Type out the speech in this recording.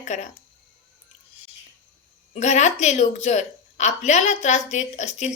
करा. घरातले लोक जर आपल्याला त्रास देत असतील.